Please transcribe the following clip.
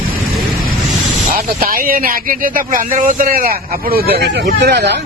అట్లా తాగి యాక్సిడెంట్ చేస్తే అప్పుడు అందరు పోతారు కదా, అప్పుడు గుర్తురాదా?